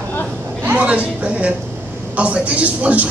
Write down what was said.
You know that's bad. I was like, they just want to.